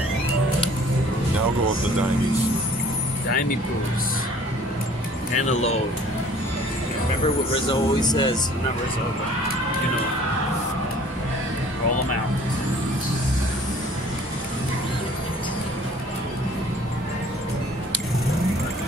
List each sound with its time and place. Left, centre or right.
5.3 s speech: left
7.5 s speech: centre